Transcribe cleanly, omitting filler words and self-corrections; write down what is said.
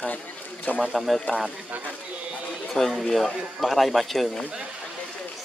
ចង់បានតាមនៅស្អាតឃើញវាបះដៃបះជើងហើយ។